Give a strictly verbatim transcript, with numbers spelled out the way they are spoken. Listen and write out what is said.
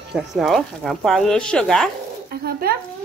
Just now, I'm gonna put a little sugar. I help you?